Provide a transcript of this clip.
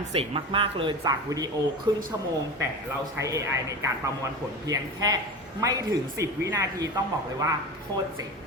เจ๋งมาก ๆ เลยจากวิดีโอครึ่งชั่วโมง แต่เราใช้ AI ในการประมวลผลเพียงแค่ไม่ถึง 10 วินาทีต้องบอกเลยว่าโคตรเจ๋ง